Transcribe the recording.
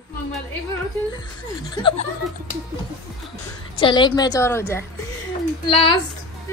एक बार और खेल। चल एक मैच और हो जाए। लास्ट।